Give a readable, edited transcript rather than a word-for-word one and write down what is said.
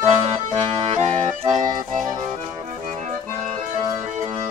(no speech)